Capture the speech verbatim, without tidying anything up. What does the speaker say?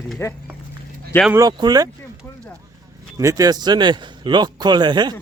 કેમ લોક ખુલે? નીતેશ છે ને લોક ખોલે હે.